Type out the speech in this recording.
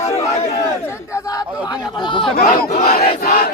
शिंदे साहब, तुम आगे बढ़ो.